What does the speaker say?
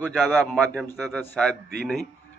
को ज़्यादा माध्यम से तो शायद दी नहीं।